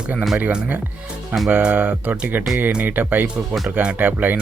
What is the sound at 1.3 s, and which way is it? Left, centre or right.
Speech, right.